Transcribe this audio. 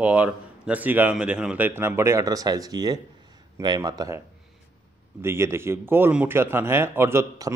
और जर्सी गायों में देखने को मिलता है। इतना बड़े अडर साइज की ये गाय माता है। ये देखिए गोल मुठिया थन है और जो थन।